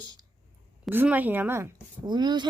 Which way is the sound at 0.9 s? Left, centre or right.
Centre.